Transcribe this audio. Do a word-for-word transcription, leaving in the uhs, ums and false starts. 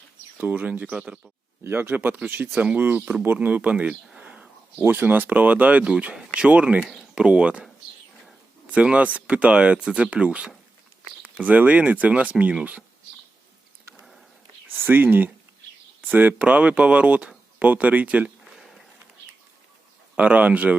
Тоже індикатор. Як же підключити саму приборну панель? Ось у нас провода йдуть. Чорний провод. Це в нас питається, це плюс. Зелений — це в нас мінус. Синій — це правий поворот, повторитель. Оранжевий.